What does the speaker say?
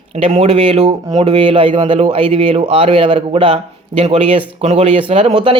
అంటే 3000, 3500, 5000, 6000 వరకు కూడా దీన్ని కొనుగోలు చేస్తున్నారు. మొత్తానికి.